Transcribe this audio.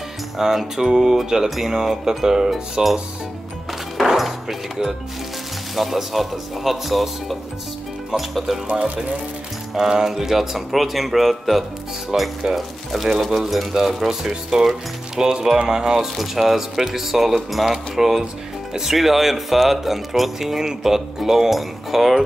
And 2 jalapeno pepper sauce, which is pretty good. Not as hot as the hot sauce, but it's much better in my opinion. And we got some protein bread that's like available in the grocery store close by my house, which has pretty solid macros. It's really high in fat and protein, but low in carbs.